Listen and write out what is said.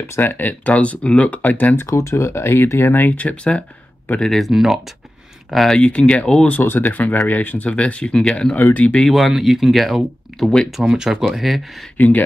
Chipset. It does look identical to a DNA chipset, but it is not. You can get all sorts of different variations of this. You can get an ODB one, you can get the WICT one, which I've got here. You can get